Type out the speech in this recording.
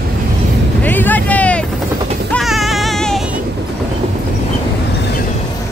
Excited! Bye!